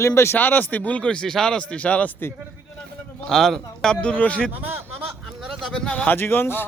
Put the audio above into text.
সেলিম ভাই শাহরাস্তি ভুল করছি, শাহরাস্তি, শাহরাস্তি। আর আব্দুর রশিদ হাজীগঞ্জ।